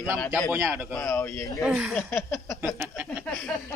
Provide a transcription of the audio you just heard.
นำจับบ่ยากดอก มาเอาเองเด้อ